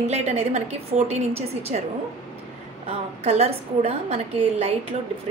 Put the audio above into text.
Light అనేది మనకి 14 inches ఇచ్చారు. కలర్స్ కూడా మనకి లైట్లో డిఫరెంట్.